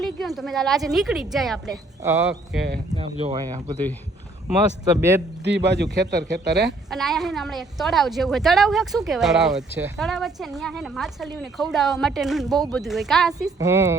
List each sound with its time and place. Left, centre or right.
0.0 s speech: centre
2.9 s speech: right
4.9 s speech: centre
5.4 s speech: right
6.7 s speech: centre
13.6 s speech: centre